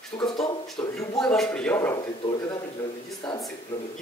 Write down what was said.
Штука в том, что любой ваш прием работает только на определенной дистанции, на другие.